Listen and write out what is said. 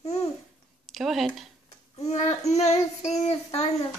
Go ahead. No, no, seen the sign of.